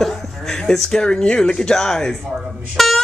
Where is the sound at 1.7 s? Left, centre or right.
Centre.